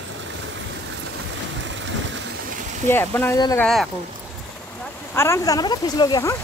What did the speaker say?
ये बनाने लगाया है खूब। आराम से जाना बेटा, फिसलोगे। हाँ।